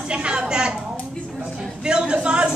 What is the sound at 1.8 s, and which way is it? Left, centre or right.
Speech, centre.